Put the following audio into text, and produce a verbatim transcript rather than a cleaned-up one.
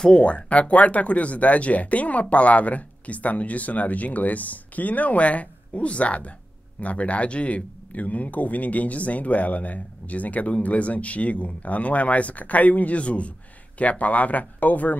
Four. A quarta curiosidade é: tem uma palavra que está no dicionário de inglês que não é usada. Na verdade, eu nunca ouvi ninguém dizendo ela, né? Dizem que é do inglês antigo. Ela não é mais, caiu em desuso, que é a palavra over.